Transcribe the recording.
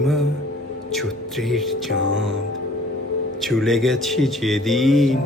চৈত্রের চাঁদ চলে গেছে যেদিন।